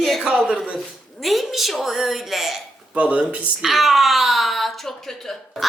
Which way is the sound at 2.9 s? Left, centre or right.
Right.